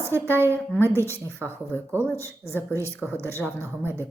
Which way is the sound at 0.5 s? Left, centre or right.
Left.